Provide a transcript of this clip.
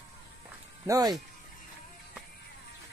Noy!